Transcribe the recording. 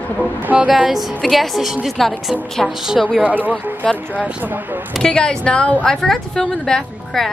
Well guys, the gas station does not accept cash, so we are out of luck. Got to drive somewhere. Okay guys, now I forgot to film in the bathroom, crap.